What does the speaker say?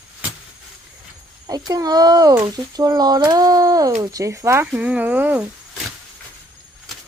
Ai cưng ơi, chú chua lo đó, chế phá hả.